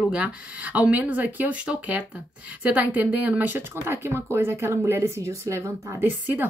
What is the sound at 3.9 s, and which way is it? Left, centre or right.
Speech, right.